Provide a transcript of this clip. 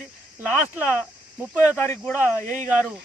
లాస్ట్లో 30వ తారీఖు కూడా ఏఈ గారు.